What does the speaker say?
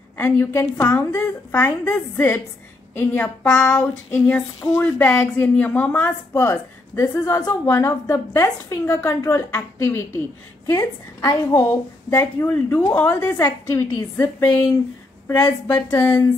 And you can find the zips in your pouch, in your school bags, in your mama's purse. This is also one of the best finger control activity. Kids, I hope that you will do all these activities, zipping, press buttons.